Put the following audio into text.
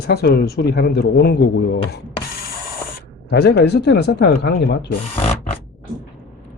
사설 수리하는 대로 오는 거고요. 자재가 있을 때는 센터에 가는 게 맞죠.